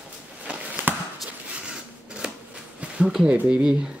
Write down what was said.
Okay, baby.